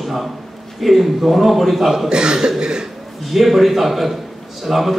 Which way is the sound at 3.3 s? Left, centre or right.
Centre.